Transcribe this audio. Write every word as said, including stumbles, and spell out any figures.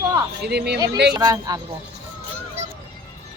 ఇది మేము ఉండే అదిగో.